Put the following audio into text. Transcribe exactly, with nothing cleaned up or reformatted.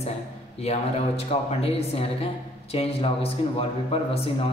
है। ये हमारा हो चुका ओपन, ठीक है। इसमें लिखा है change lock screen wallpaper वसी।